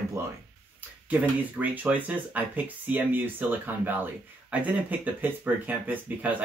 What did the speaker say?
Blowing. Given these great choices, I picked CMU Silicon Valley. I didn't pick the Pittsburgh campus because